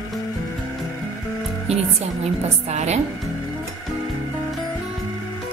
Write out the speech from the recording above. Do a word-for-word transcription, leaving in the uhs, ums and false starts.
Iniziamo a impastare.